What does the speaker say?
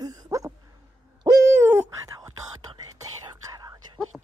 まだ弟寝てるから。